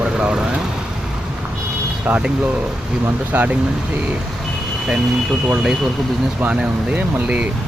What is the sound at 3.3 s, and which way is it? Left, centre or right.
Speech, right.